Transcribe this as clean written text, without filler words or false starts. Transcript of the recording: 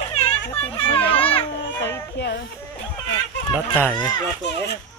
Đó tài.